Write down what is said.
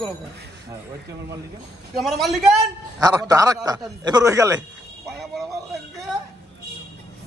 হ্যাঁ, ওই তুই আমার মারলি কেন? তুই আমার মারলি কেন? আরেকটা, আরেকটা এবার হয়ে গেলে। পায়া বড় মার লাগবে।